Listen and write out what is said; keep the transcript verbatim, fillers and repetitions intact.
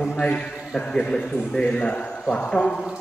Hôm nay, đặc biệt là chủ đề là tỏa trong.